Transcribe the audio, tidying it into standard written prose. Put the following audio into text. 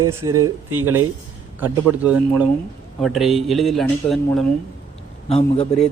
சிறு தீகளை கட்டுப்படுத்துவதன் மூலமும் அவற்றை எளிதில் அணைப்பதன் மூலமும் நாம் மிகப்பெரிய.